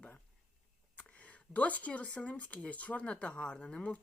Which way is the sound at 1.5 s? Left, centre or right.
Left.